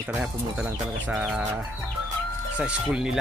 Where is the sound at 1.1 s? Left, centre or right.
Centre.